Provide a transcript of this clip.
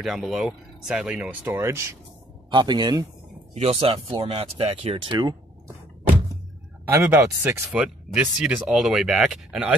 Down below, sadly no storage. Hopping in, you also have floor mats back here too. I'm about 6 foot. This seat is all the way back, and I